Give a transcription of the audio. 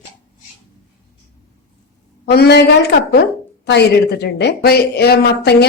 1.25 cup തൈര് എടുത്തിട്ടുണ്ട്. അപ്പൊ മത്തങ്ങ